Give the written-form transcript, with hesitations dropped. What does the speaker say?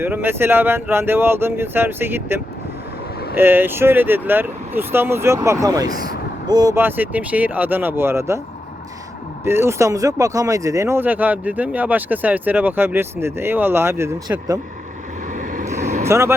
Mesela ben randevu aldığım gün servise gittim. Şöyle dediler: ustamız yok, bakamayız. Bu bahsettiğim şehir Adana bu arada. Ustamız yok, bakamayız dedi. Ne olacak abi dedim. Ya başka servislere bakabilirsin dedi. Eyvallah abi dedim, çıktım. Sonra